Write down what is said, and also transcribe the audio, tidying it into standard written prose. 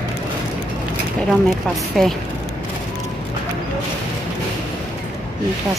Pero me pasé. Me pasé.